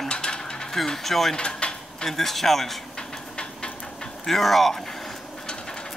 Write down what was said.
To join in this challenge. You're on.